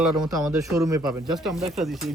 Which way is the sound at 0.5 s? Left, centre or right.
Centre.